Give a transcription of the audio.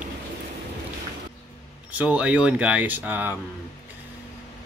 So, ayun guys,